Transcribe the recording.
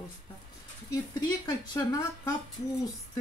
И 3 кочана капусты.